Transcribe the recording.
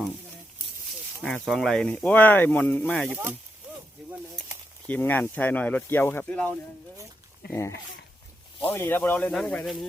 หน้าสองไหลนี่โอ้ยมนมาอยู่พุ่น ทีมงานชายหน่อยรถเกี่ยวครับ ซื้อเราเนี่ย เนี่ย อ๋อนี่แล้วเราเล่น นั่งไปได้นี้